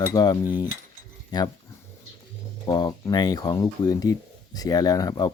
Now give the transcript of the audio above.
แล้วก็มี นะครับ ปลอกในของลูกปืนที่เสียแล้วนะครับเอา